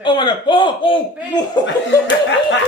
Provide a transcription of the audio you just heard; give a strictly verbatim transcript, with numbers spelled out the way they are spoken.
Oh my god. Oh, oh!